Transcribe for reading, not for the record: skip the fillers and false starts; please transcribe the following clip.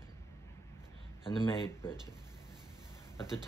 And the Maid Britain. At the